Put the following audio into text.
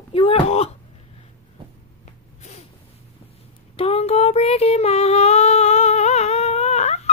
You are. Oh. Don't go breaking my heart.